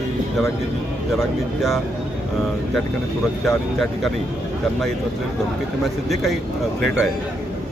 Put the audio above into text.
जरांगेंच्या त्या ठिकाणी सुरक्षा आणि त्या ठिकाणी त्यांना येत असलेले धमकीचे मेसेज, जे काही थ्रेट आहे.